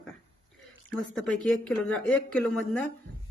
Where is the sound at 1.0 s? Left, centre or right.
Centre.